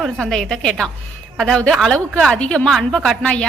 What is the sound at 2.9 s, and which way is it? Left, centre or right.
Speech, centre.